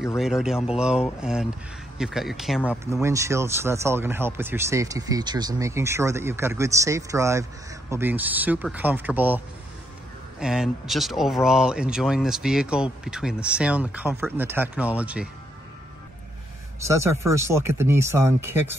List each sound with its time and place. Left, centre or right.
0.0 s speech: centre
10.4 s speech: centre
16.8 s speech: centre